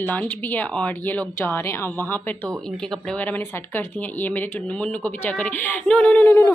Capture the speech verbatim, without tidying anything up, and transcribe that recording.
Lunch भी है और ये लोग जा रहे हैं अब वहाँ पर, तो इनके कपड़े वगैरह मैंने सेट कर दिए हैं। ये मेरे चुन्नू मुन्नू को भी चेक करें। No no no no no.